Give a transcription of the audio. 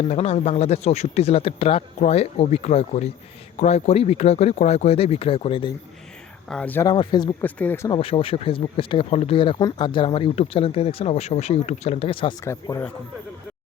দেখুন, আমি বাংলাদেশ 64 জেলাতে ট্রাক ক্রয় ও বিক্রয় করি, ক্রয় করি, বিক্রয় করি, ক্রয় করে দেই, বিক্রয় করে দেই। আর যারা আমার ফেসবুক পেজ থেকে দেখছেন, অবশ্যই অবশ্যই ফেসবুক পেজটাকে ফলো দিয়ে রাখুন। আর যারা আমার ইউটিউব চ্যানেল থেকে দেখছেন, অবশ্যই অবশ্যই ইউটিউব চ্যানেলটাকে সাবস্ক্রাইব করে রাখুন।